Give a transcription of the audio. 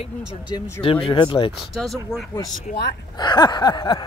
Brightens or dims your lights. Dims your headlights. Doesn't work with squat.